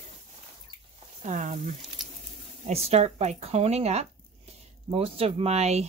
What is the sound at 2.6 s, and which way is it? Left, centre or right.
Speech, right.